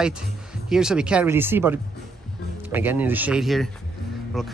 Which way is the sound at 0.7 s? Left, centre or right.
Centre.